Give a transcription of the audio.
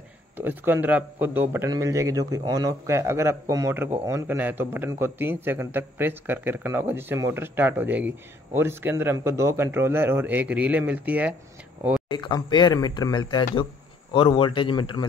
तो इसके अंदर आपको दो बटन मिल जाएगी जो कि ऑन ऑफ का है। अगर आपको मोटर को ऑन करना है तो बटन को 3 सेकंड तक प्रेस करके रखना होगा, जिससे मोटर स्टार्ट हो जाएगी। और इसके अंदर हमको दो कंट्रोलर और एक रिले मिलती है और एक अम्पेयर मीटर मिलता है जो और वोल्टेज मीटर मिलता है।